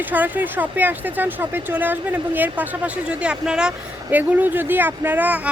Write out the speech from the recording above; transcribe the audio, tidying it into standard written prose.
সরাসরি শপে আসতে চান শপে চলে আসবেন, এবং এর পাশাপাশি যদি আপনারা এগুলো যদি আপনারা